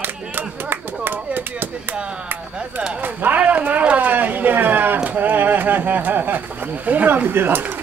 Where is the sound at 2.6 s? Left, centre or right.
Centre.